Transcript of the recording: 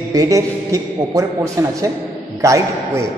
বেডের ঠিক ওপরে পোর্শন আছে গাইড ওয়ে।